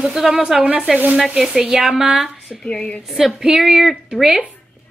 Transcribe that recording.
Nosotros vamos a una segunda que se llama Superior Thrift. Superior Thrift.